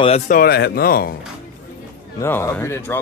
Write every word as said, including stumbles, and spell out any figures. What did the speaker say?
That's not what I had. No. No. I hope you didn't drop.